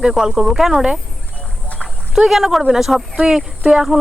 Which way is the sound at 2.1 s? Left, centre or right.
Centre.